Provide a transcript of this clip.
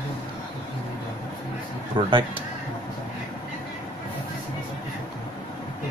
Protect.